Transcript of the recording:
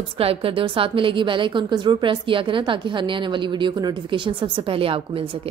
Subscribe कर दें और साथ में लगी बेल आइकन को जरूर प्रेस किया करें ताकि हर नई आने वाली वीडियो को नोटिफिकेशन सबसे पहले आपको मिल सके।